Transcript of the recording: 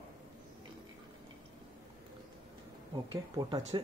Okay, போட்டாச்சு.